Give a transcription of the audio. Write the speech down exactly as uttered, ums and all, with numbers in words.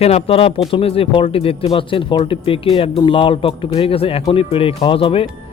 আপনারা প্রথমে যে ফলটি দেখতে পাচ্ছেন, ফলটি পেকে একদম লাল টকটকে হয়ে গেছে, এখনই পেড়ে খাওয়া যাবে।